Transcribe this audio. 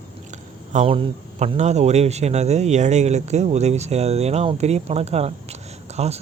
அவன் பண்ணாத ஒரே விஷயம் என்னது? ஏழைகளுக்கு உதவி செய்யாதது. ஏன்னா அவன் பெரிய பணக்காரன், காசு.